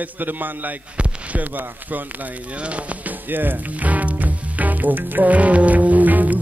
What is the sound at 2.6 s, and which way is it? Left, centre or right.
Speech, right.